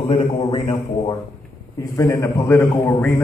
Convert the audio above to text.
Political arena for, he's been in the political arena.